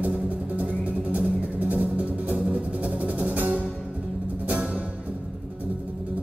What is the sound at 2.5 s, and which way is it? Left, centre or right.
Music, right.